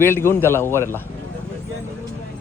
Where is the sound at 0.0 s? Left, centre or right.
Centre.